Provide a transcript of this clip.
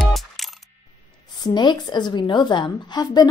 Snakes as we know them have been